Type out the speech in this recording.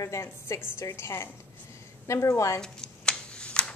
Events 6 through 10. Number 1.